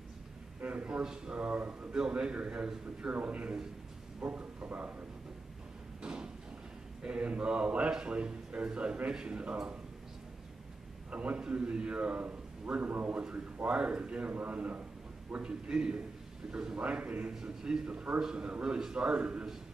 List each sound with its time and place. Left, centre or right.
0.6 s a sound: right
0.9 s a man's voice: centre
1.3 s speech: right
1.9 s a man's voice: right
3.1 s speech: right
7.0 s a man's voice: right
11.1 s a man's voice: right
13.7 s a man's voice: right
14.3 s speech: right
15.3 s a man's voice: right
17.3 s a man's voice: centre
17.8 s a man's voice: right